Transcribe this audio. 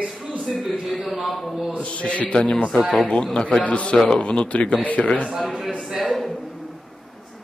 Шри Чайтанья Махапрабху находился внутри Гамбхиры.